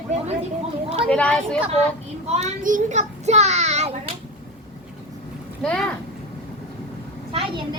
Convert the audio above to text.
เวลาซื้อโค้ก กินก่อน กินกับชาย แม่ ชาเย็น.